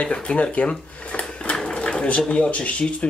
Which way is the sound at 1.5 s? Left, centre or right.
Left.